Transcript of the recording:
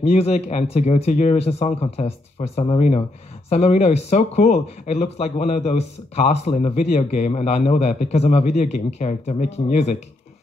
Music and to go to Eurovision Song Contest for San Marino. San Marino is so cool. It looks like one of those castles in a video game, and I know that because I'm a video game character making music.